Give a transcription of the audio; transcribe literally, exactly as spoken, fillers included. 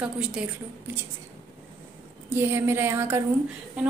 का कुछ देख लो पीछे से। ये है मेरा यहाँ का रूम। एंड।